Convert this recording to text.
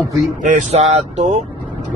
Exacto.